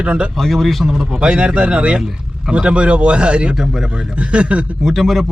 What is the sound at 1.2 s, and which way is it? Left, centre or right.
Speech, right.